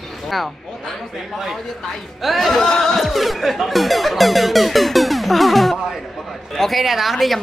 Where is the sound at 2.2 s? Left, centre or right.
Centre.